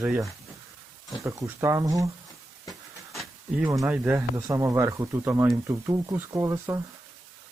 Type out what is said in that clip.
Я отаку штангу. І вона йде до самого верху. Тут маємо ту втулку з колеса.